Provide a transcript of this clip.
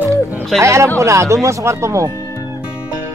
Ay, alam ko na. Doon mo sa kwarto mo.